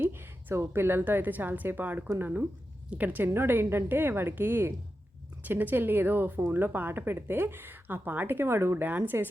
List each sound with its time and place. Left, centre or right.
0.0 s a woman's voice: right
3.2 s a woman's voice: right